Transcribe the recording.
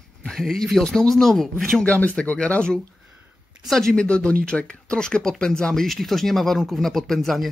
I wiosną znowu wyciągamy z tego garażu, sadzimy do doniczek, troszkę podpędzamy. Jeśli ktoś nie ma warunków na podpędzanie,